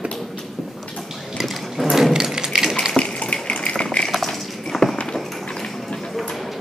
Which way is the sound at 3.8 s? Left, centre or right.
Left.